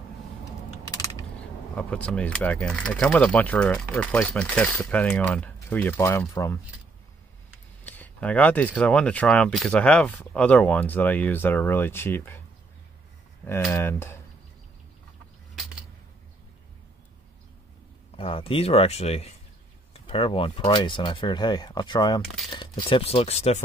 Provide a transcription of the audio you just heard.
I'll put some of these back in. They come with a bunch of replacement tips depending on who you buy them from. And I got these because I wanted to try them because I have other ones that I use that are really cheap. And these were actually comparable in price, and I figured, hey, I'll try them. The tips look stiffer.